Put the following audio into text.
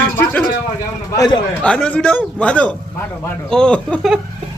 અચ્છા, આનું શું નામ? માધવ. ઓ.